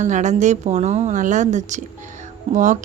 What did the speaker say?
நடந்தே போனோம். நல்லா இருந்துச்சு.